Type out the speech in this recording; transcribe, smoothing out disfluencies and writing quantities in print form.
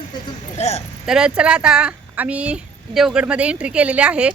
तर चला, आता आम्ही देवगडमध्ये एंट्री केलेली आहे.